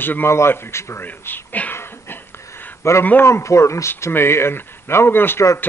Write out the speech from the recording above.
Of my life experience. But of more importance to me, and now we're going to start.